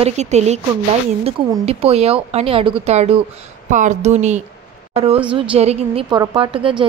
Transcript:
ఎవరికి తెలియకుండా ఎందుకు ఉండిపోయావు అని అడుగుతాడు పార్థుని. ఆ రోజు జరిగింది పొరపాటుగా.